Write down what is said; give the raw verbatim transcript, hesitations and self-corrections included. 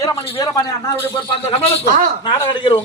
வீரமணி வீரமணி அண்ணாருடைய பொறுப்பு அந்த கமலுக்கும் நாடக நடிகர்.